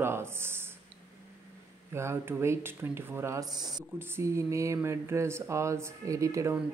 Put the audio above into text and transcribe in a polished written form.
Hours. You have to wait 24 hours. You could see name, address, hours edited on.